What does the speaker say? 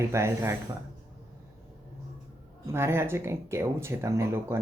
પાયલ રાઠવા. મારે આજે કંઈક કહેવું છે તમને લોકોને.